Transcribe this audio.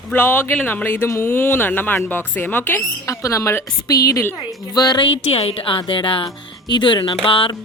വ്ളോഗിൽ നമ്മൾ ഇത് മൂന്നെണ്ണം അൺബോക്സ് ചെയ്യും. ഓക്കെ, അപ്പോൾ നമ്മൾ സ്പീഡിൽ വെറൈറ്റി ആയിട്ട്, അതേടാ, ഇതൊരെണ്ണം.